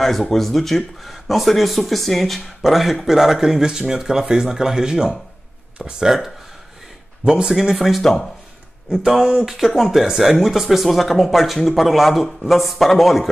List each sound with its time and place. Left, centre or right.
0.3 s speech: centre; by 6.0 s right
6.0 s speech: centre
7.2 s speech: centre
7.5 s speech: centre
8.0 s speech: centre
9.5 s speech: centre